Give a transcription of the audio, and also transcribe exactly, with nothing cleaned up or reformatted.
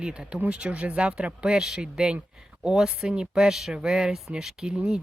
Літа, тому що вже завтра перший день осені, перше вересня, шкільні.